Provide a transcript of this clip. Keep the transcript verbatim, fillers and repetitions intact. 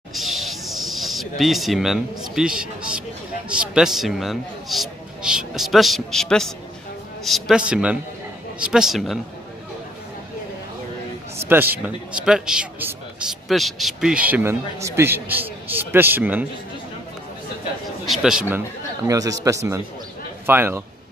Specimen, spec, specimen, spec, spec, specimen, specimen, specimen, spe, spe, specimen, spe, specimen, specimen. I'm gonna say specimen. Final.